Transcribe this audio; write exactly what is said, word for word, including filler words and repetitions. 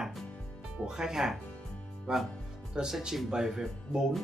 Của khách hàng. Vâng, tôi sẽ trình bày về bốn.